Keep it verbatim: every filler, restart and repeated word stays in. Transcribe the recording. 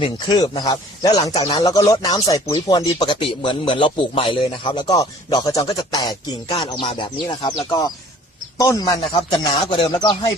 หนึ่งคืบนะครับ แล้วหลังจากนั้นเราก็รดน้ำใส่ปุ๋ยพรวนดินปกติเหมือนเหมือนเราปลูกใหม่เลยนะครับ แล้วก็ดอกขจรก็จะแตกกิ่งก้านออกมาแบบนี้นะครับ แล้วก็ ต้นมันนะครับจะหนากว่าเดิมแล้วก็ให้